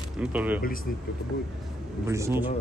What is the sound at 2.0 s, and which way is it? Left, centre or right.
Speech, centre.